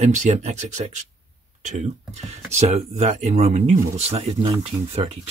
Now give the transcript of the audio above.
MCM XXX2. So that in Roman numerals, that is 1932.